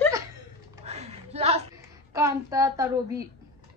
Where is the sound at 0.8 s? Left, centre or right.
Centre.